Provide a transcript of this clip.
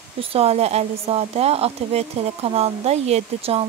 Vüsalə Əlizadə ATV telekanalında 7 canlı.